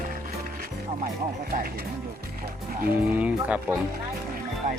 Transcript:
เอาใหม่ห้องก็ใส่เห็นมันอยู่ อืมครับผม ไม่ไป